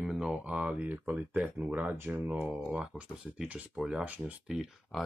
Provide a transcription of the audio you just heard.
Ali je kvalitetno urađeno, ovako što se tiče spoljašnjosti, a